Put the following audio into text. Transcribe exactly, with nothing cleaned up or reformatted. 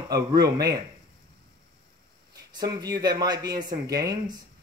A real man. Some of you that might be in some gangs,